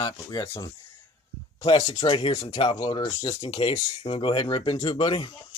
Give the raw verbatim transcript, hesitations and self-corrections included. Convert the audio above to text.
But we got some plastics right here, some top loaders, just in case. You wanna go ahead and rip into it, buddy? Yep.